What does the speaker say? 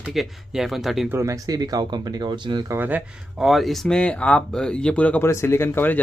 ठीक है, ये iPhone 13 Pro Max है, ये भी काओ कंपनी का ओरिजिनल कवर है। और इसमें आप ये पूरा का पूरा सिलिकॉन कवर है।